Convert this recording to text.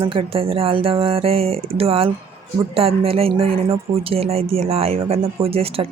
ಕಟ್ತಾ ಇದ್ದಾರೆ. ಆಲ್ದವರೆ ಇದು ಹಾಲು ಬಿಟ್ಟಾದ್ಮೇಲೆ ಇನ್ನೂ ಏನೇನೋ ಪೂಜೆ ಎಲ್ಲ ಇದೆಯಲ್ಲ, ಇವಾಗ ಪೂಜೆ ಸ್ಟಾರ್ಟ್.